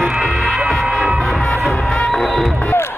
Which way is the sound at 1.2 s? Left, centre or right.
Centre.